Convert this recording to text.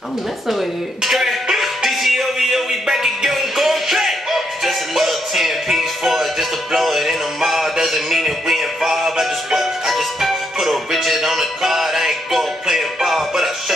I'm messing with it. DCOVO, we back again, going back. Just a little 10 piece for it, just to blow it in the mall. Doesn't mean that we involved. I just put a Richard on the card. I ain't go playing ball, but I shut.